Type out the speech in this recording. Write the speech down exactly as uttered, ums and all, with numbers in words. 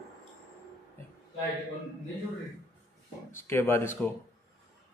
उसके बाद इसको।